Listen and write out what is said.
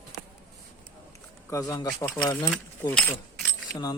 Qazan qapaqlarının qulpu sınanda.